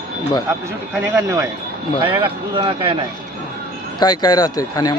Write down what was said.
आपल्या शेवटी खाण्या घालणे आहे. खाया घातलं दुधाना काय नाही. काय काय राहतंय खाण्या?